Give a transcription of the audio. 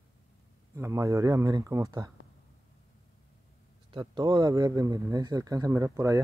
La mayoría, miren cómo está. Está toda verde, miren, ahí se alcanza a mirar por allá.